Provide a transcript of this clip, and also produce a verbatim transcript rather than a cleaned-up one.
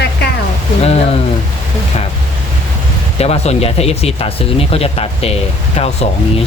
ห้าเก้า เออครับ แต่ว่าส่วนใหญ่ถ้า FC ตัดซื้อนี่ก็จะตัดแต่ เก้าสิบสองอย่างเงี้ย